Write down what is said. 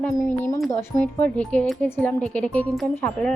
আমি minimum 10 minute পর ঢেকে রেখেছিলাম। ঢেকে ঢেকে কিন্তু আমি শাপলা।